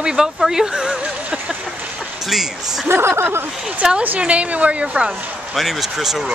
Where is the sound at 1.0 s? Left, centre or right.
Centre.